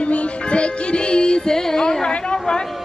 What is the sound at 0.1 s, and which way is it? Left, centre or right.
Music, left.